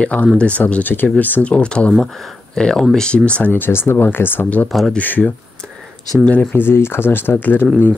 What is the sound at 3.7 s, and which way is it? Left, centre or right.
Speech, left.